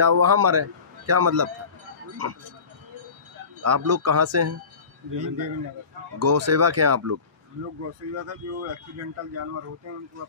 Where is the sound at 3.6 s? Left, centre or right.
Right.